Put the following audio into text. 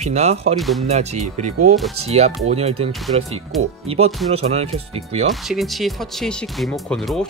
높이나 허리 높낮이, 그리고 지압, 온열 등 조절할 수 있고 이 버튼으로 전원을 켤 수도 있고요. 7인치 터치식 리모컨으로.